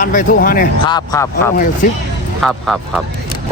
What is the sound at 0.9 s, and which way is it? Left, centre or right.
Speech, centre.